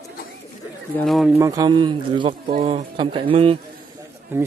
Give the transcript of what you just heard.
Iano me·mang kam dilbakbo kam ka·eming.